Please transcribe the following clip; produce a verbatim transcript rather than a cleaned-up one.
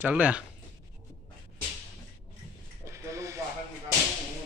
चल रहे हैं। चलो बाहर निकालो।